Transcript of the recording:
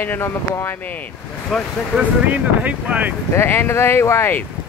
On the Blind Man. This is the end of the heat wave. The end of the heat wave.